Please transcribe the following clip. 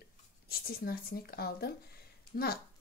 kiçik naçnik aldım.